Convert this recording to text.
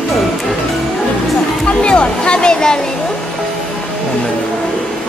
亀は食べられる？